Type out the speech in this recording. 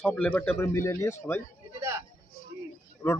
সব লেবার টেবার মিলে নিয়ে সবাই রোড।